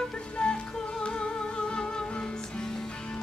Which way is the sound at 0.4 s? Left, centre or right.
Left.